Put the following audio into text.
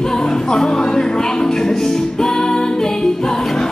I know I'm a chemist. Burn, baby, burn.